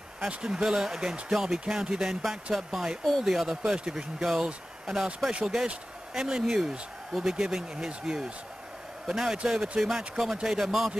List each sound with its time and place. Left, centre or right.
0.3 s speech: centre